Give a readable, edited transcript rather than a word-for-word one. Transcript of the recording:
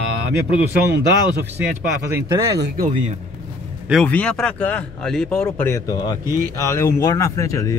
A minha produção não dava o suficiente para fazer entrega, o que que eu vinha? Eu vinha para cá, ali para Ouro Preto, ó. Aqui, ali eu moro na frente ali,